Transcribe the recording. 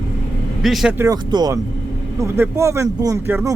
Більше 3 тонн. Ну, не повен бункер, ну.